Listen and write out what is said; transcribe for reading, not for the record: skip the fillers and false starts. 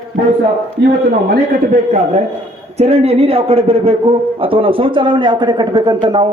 ಬಹುಶಃ ಇವತ್ತು ನಾವು ಮನೆ ಕಟ್ಟಬೇಕಾದ್ರೆ ಚರಂಡಿಯ ನೀರು ಯಾವ ಕಡೆ ಬರಬೇಕು ಅಥವಾ ನಾವು ಶೌಚಾಲಯವನ್ನು ಯಾವ ಕಡೆ ಕಟ್ಟಬೇಕಂತ ನಾವು.